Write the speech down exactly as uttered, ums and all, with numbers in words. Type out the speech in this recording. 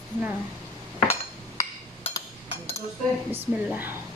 Nah. Bismillah.